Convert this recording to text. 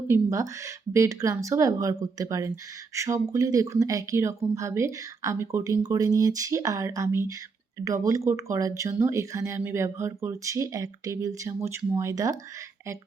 কিংবা ব্রেড ক্রামসও ব্যবহার করতে পারেন। সবগুলি দেখুন একই রকমভাবে আমি কোটিং করে নিয়েছি। আর আমি ডবল কোট করার জন্য এখানে আমি ব্যবহার করছি 1 টেবিল চামচ ময়দা, 1